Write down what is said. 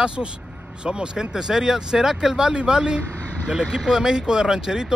Somos gente seria. ¿Será que el Bali Bali del equipo de México de Rancherito?